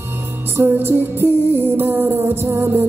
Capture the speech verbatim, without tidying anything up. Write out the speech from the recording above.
솔직히 말하자면.